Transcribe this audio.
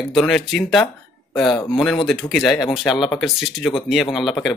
এক ধরনের চিন্তা মনের মধ্যে ঢুকে যায় এবং সে আল্লাহ পাকের সৃষ্টি জগৎ নিয়ে এবং আল্লাহ পাকের।